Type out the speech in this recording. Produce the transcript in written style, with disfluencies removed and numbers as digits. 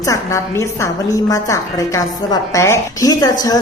จากนัดนิสามณีมาจากรายการสะบัดแป๊ะที่จะเชิญ